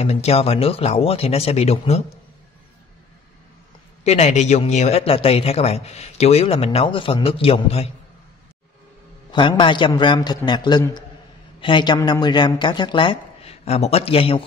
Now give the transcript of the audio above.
Mình cho vào nước lẩu thì nó sẽ bị đục nước. Cái này thì dùng nhiều ít là tùy theo các bạn, chủ yếu là mình nấu cái phần nước dùng thôi. Khoảng 300 g thịt nạc lưng, 250 g cá thát lát, một ít da heo.